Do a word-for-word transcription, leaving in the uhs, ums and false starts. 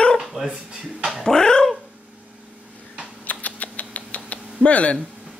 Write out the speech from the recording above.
Why does he do that? Merlin.